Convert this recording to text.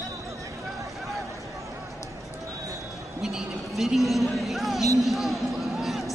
We need a video review help on mat.